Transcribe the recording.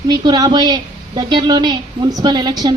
మీకు రాబోయే దగ్గరలోనే మున్సిపల్ ఎలక్షన్.